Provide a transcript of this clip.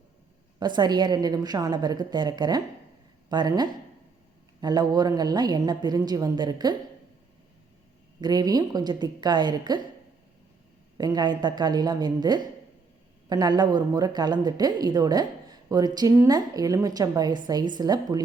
இப்போ சரியாக 2 நிமிஷம் ஆன பிறகு திறக்கிறேன். பாருங்கள், நல்லா ஓரங்கள்லாம் எண்ணெய் பிரிஞ்சு வந்திருக்கு. கிரேவியும் கொஞ்சம் திக்காக இருக்குது. வெங்காயம் தக்காளிலாம் வெந்து இப்போ நல்லா ஒரு முறை கலந்துட்டு இதோட ஒரு சின்ன எலுமிச்சம்பழ சைஸில் புளி.